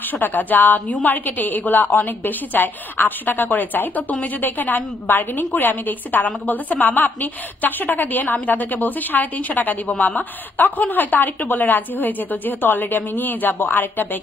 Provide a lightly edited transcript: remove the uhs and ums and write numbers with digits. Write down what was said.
800 টাকা, যা নিউ মার্কেটে এগুলা অনেক বেশি চায়, 800 টাকা করে চাই। তো তুমি যদি এখানে আমি বার্গেনিং করে আমি দেখছি তারা আমাকে বলতেছে মামা আপনি 400 টাকা দিয়েন, আমি তাদেরকে বলছি 350 টাকা দিব মামা, তখন হয়তো আরেকটু বলে রাজি হয়ে যেত, যেহেতু অলরেডি আমি নিয়ে যাব আরেকটা ব্যাগ।